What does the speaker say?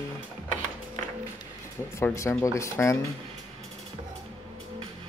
For example, this fan.